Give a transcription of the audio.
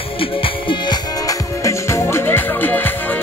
(no speech)